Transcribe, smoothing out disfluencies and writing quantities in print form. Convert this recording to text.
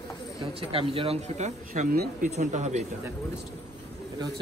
এটা হচ্ছে কামিজের অংশটা, সামনে পিছনটা হবে এটা। এটা হচ্ছে।